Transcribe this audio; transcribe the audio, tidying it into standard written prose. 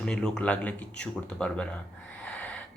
লোক লাগলে কিচ্ছু করতে পারবে না।